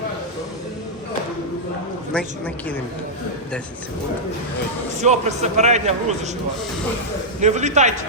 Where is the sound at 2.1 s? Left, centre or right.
Centre.